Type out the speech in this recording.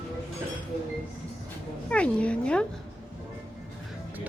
Fajnie, nie?